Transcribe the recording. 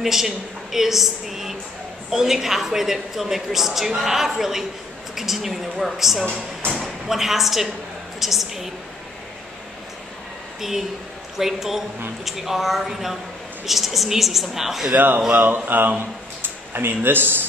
Recognition is the only pathway that filmmakers do have, really, for continuing their work. So one has to participate, be grateful, which we are, you know. It just isn't easy somehow. No, well, I mean, this.